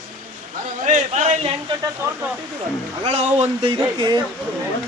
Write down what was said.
ಒಂದು ಇದಕ್ಕೆ.